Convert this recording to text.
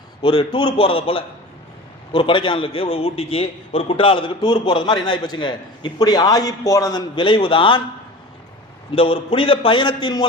ஒரு டூர் போகிறத போல, ஒரு கொடைக்கானலுக்கு, ஒரு ஊட்டிக்கு, ஒரு குற்றாலத்துக்கு டூர் போகிறது மாதிரி என்ன ஆகி போச்சுங்க. இப்படி ஆகி போனதன் விளைவு தான் இந்த ஒரு புனித பயணத்தின் மூலம்.